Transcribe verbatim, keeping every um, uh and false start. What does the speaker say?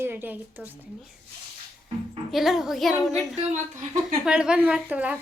ರೆಡಿಯಾಗಿ ತೋರಿಸ್ತೀನಿ. ಎಲ್ಲರೂ ಹೋಗ್ಯಾರ, ಹೊಳ್ ಬಂದು ಮಾಡ್ತವಲ್ಲ.